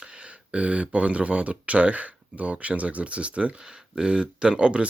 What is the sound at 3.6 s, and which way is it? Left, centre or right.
Speech, centre.